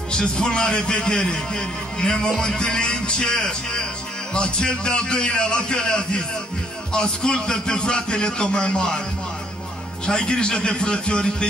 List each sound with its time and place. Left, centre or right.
0.1 s a man's voice: centre
10.0 s a man's voice: centre